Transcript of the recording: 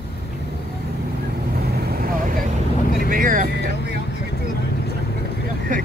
Oh, okay. I couldn't even hear him.